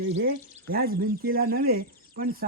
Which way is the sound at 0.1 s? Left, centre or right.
Right.